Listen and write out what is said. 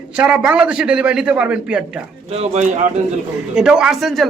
সারা বাংলাদেশে ডেলিভারি নিতে পারবেন পেয়ারটা। এটাও ভাই আর্ট এঞ্জেল কবুতর। এটাও আর্সেঞ্জেল।